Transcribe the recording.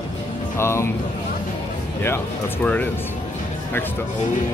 Yeah, that's where it is. Next to